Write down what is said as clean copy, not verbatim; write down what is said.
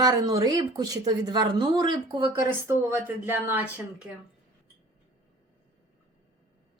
Жарену рибку чи то відварну рибку використовувати для начинки.